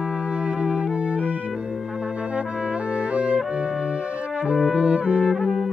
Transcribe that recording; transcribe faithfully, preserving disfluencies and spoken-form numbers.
(no speech)